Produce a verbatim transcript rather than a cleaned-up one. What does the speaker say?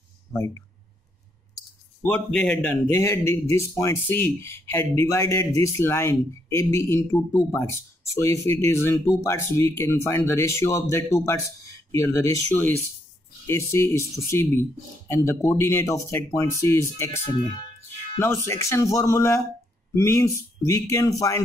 y two. What they had done, they had this point C had divided this line A B into two parts. So if it is in two parts, we can find the ratio of the two parts. Here the ratio is A C is to C B, and the coordinate of that point C is x and y. Now section formula means we can find